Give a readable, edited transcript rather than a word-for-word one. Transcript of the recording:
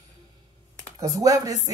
Because whoever this